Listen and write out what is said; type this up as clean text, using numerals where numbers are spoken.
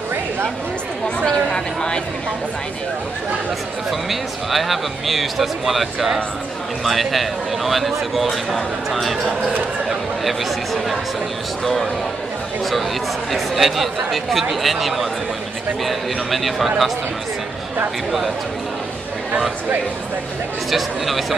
And who is the woman that you have in mind when you're designing? For me, I have a muse that's more like in my head, you know, and it's evolving all the time. And every season there is a new story. So it could be any modern women. It could be, you know, many of our customers and people that we work with. It's just, you know, it's a